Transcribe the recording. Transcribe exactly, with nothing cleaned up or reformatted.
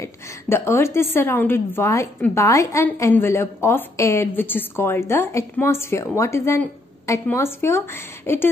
The earth is surrounded by, by an envelope of air which is called the atmosphere. What is an atmosphere? It is